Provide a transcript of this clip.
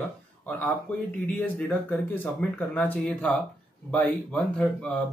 और आपको ये TDS deduct करके सबमिट करना चाहिए था बाई